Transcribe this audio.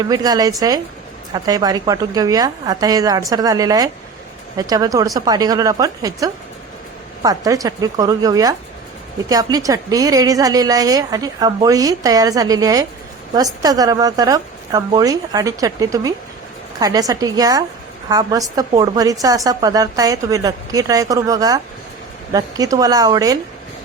मीठ घालायचं आहे. आता हे बारीक वाटून घेऊया. आता हे जाडसर झालेलं आहे. ह्याच्यामध्ये थोडंसं पाणी घालून आपण ह्याचं पातळ चटणी करून घेऊया. इथे आपली चटणीही रेडी झालेली आहे आणि आंबोळीही तयार झालेली आहे. मस्त गरमागरम आंबोळी आणि चटणी तुम्ही खाण्यासाठी घ्या. हा मस्त पोटभरीचा असा पदार्थ आहे. तुम्ही नक्की ट्राय करून बघा, नक्की तुम्हाला आवडेल.